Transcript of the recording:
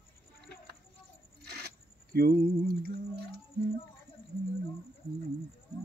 क्यों।